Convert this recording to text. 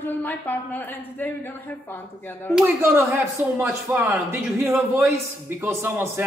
My partner, and today we're gonna have fun together. We're gonna have so much fun. Did you hear her voice? Because someone said